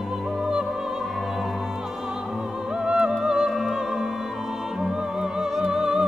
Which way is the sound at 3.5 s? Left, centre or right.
Centre.